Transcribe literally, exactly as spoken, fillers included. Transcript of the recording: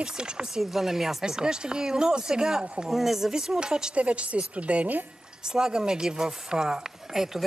Всичко си идва на мястото. Е, сега ще ги Но сега, независимо от това, че те вече са изстудени, слагаме ги в... Ето,